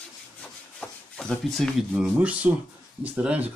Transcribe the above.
Трапециевидную мышцу и стараемся.